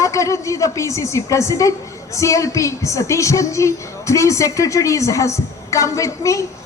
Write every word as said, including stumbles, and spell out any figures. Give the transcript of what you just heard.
Karanji, the P C C President, C L P Satishan ji, three secretaries has come with me.